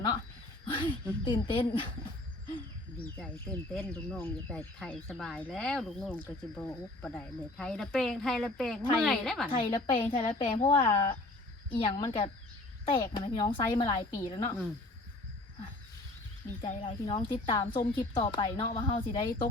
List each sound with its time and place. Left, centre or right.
0.7 s a woman's voice: left
3.8 s speech: centre
9.5 s a woman's voice: centre
16.6 s a woman's voice: centre